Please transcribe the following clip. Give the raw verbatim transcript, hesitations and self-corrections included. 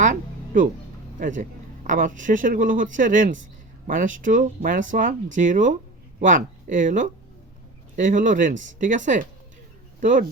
Two এই যে আবার শেষেরগুলো হচ্ছে range minus two minus one zero one এই হলো এই হলো রেঞ্জ ঠিক আছে তো।